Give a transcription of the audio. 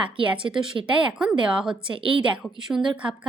বাকি আছে, তো সেটাই এখন দেওয়া হচ্ছে। এই দেখো কি সুন্দর খাপ।